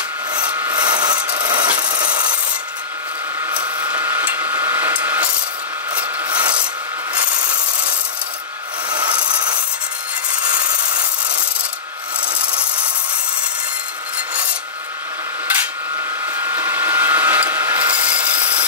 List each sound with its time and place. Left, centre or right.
0.3 s wood: centre
3.4 s a sound: centre
6.2 s rub: centre
8.9 s wood: centre
16.3 s tools: centre